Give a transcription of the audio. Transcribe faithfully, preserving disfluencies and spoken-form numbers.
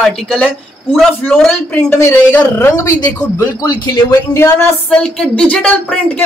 Article है, पूरा floral print में रहेगा। रंग भी देखो बिल्कुल खिले हुए, इंडियाना सिल्क के डिजिटल प्रिंट के।